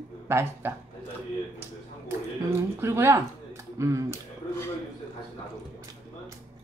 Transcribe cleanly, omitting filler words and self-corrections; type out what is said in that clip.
맛있다. 그리고요.